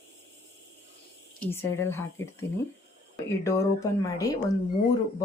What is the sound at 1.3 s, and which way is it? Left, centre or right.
Speech, centre.